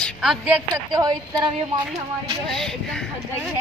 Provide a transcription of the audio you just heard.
आप देख सकते हो इस तरह ये मामी हमारी जो है एकदम थक गई है।